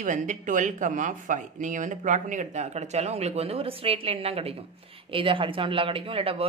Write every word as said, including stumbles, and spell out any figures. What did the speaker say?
வந்து twelve comma five. நீங்கள் வந்து பிளாட் பண்ணி கிடைச்சா கிடைச்சாலும் உங்களுக்கு வந்து ஒரு ஸ்ட்ரெயிட் லைன் தான் கிடைக்கும். இதை ஹரிசாண்டலாக கிடைக்கும், இல்லாட்டா.